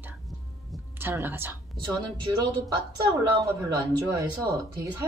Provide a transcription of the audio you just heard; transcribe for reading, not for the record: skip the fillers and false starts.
잘 올라가죠? 저는 뷰러도 바짝 올라간 거 별로 안 좋아해서 되게